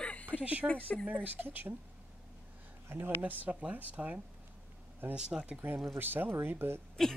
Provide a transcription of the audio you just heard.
Pretty sure I said Mary's Kitchen. I know I messed it up last time. I mean, it's not the Grand River Celery, but.